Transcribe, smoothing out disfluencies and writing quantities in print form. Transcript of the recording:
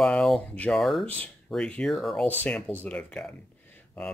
Jars right here are all samples that I've gotten.